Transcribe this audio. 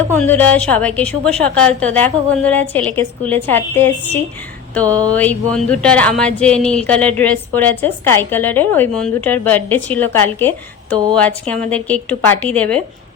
বন্ধুরা, সবাইকে শুভ সকাল। তো দেখো বন্ধুরা, ছেলেকে স্কুলে ছাড়তে এসেছি। তো এই বন্ধুটার, আমার যে নীল কালার ড্রেস পরে আছে স্কাই কালারের, ওই বন্ধুটার বার্থডে ছিল কালকে। তো আজকে আমাদেরকে একটু পার্টি দেবে।